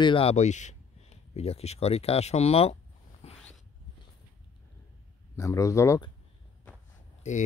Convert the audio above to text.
Lilába is, ugye a kis karikásommal. Nem rossz dolog.